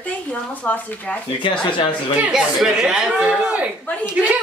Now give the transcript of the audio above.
He almost lost his jacket. You can't switch answers when you can't switch answers. But he You can't.